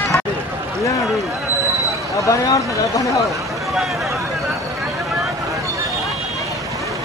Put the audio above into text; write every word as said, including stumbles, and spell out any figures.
బండి.